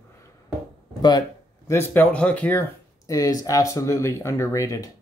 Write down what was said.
But this belt hook here is absolutely underrated.